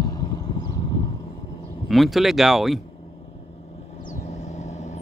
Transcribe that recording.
Muito legal, hein?